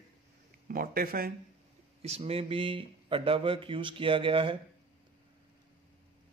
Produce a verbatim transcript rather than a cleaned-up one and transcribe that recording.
Motif हैं, इसमें भी अड्डा वर्क यूज़ किया गया है।